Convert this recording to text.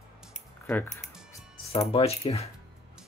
Как собачки.